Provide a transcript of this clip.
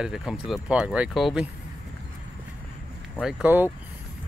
To come to the park, right, Kobe? Right, Kobe?